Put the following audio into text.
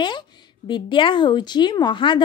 ବିଦ୍ୟା ହେଉଛି ମହାଧନ।